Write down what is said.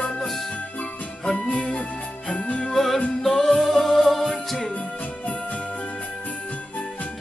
On us a new anointing.